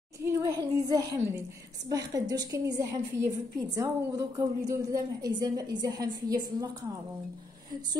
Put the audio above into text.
كاين واحد يزاحمني صباح قدوش كان يزاحم فيا في البيتزا، ودوكا وليدو يزاحم فيا في المقارون.